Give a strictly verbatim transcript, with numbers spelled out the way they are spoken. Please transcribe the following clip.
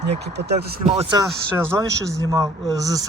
Ніяких потертостей немає. Оце ще я зовнішнє знімав, е, з.